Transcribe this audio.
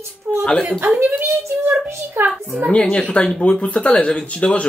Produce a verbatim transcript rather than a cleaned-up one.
Po Ale- tym, ale nie wymieniajcie mi arbuzika. Nie, nie, tutaj były puste talerze, więc ci dołożyłem.